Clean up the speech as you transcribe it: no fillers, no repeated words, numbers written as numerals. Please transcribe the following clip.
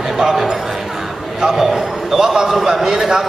ให้ปลอดภัยปลอดภัยครับ ครับผมแต่ว่าความสนุกแบบนี้นะครับ